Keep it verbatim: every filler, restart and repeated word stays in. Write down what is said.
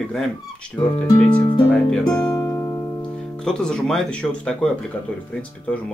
Играем четвертая, третья, вторая, первая. Кто-то зажимает еще вот в такой аппликатуре, в принципе, тоже можно.